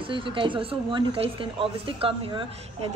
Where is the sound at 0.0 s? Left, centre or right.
Centre.